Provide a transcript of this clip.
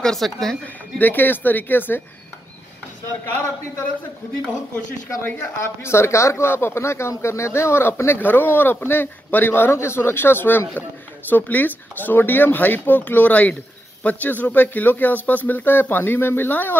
कर सकते हैं। देखिए इस तरीके से सरकार अपनी तरफ से खुद ही बहुत कोशिश कर रही है, आप भी सरकार को आप अपना काम करने दें और अपने घरों और अपने परिवारों की सुरक्षा स्वयं करें। So please sodium hypochlorite 25 रुपए किलो के आसपास मिलता है, पानी में मिलाएं।